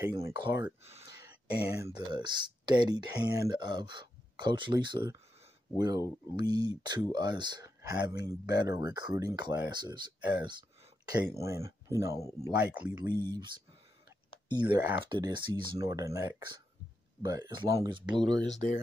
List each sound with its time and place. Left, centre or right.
0.0 s speech: centre
0.8 s speech: right
1.6 s speech: centre
2.0 s speech: centre
12.2 s speech: centre
12.4 s speech: centre
13.1 s speech: centre
14.5 s speech: centre
18.2 s speech: centre